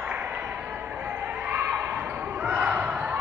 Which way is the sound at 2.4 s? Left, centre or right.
Centre.